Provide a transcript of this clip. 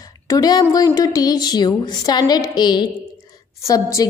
Today I am going to teach you Standard 8 subject.